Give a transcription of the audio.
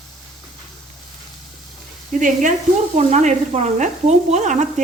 இது எங்கேயாவது டூர் போகணுன்னாலும் எடுத்துகிட்டு போனாங்க. போகும்போது ஆனால்.